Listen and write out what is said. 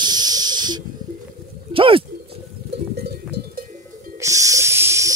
Честь!